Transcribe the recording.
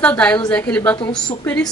Da Dailus é aquele batom super